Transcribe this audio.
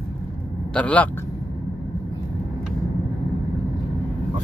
Tarlac.